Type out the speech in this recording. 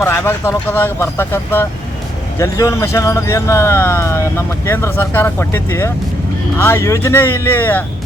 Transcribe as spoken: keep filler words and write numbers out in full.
ರಾಯಬಾಗ ತಾಲೂಕದಾಗ ಬರ್ತಕ್ಕಂಥ ಜಲ್ ಜೀವನ್ ಮಿಷನ್ ಅನ್ನೋದು ಏನು ನಮ್ಮ ಕೇಂದ್ರ ಸರ್ಕಾರ ಕೊಟ್ಟೈತಿ, ಆ ಯೋಜನೆ ಇಲ್ಲಿ.